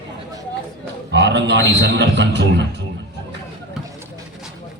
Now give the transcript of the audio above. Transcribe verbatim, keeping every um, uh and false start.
Arangadi centre control.